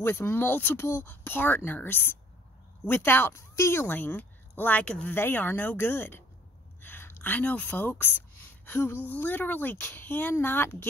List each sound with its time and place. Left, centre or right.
0.0 s speech: left
3.8 s speech: left
5.1 s speech: left
6.8 s a sound: left
9.1 s speech: left